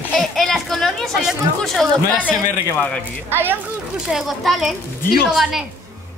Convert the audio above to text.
En las colonias había un concurso de Got No hay ASMR que valga aquí, ¿eh? Había un concurso de Got Talent y lo gané.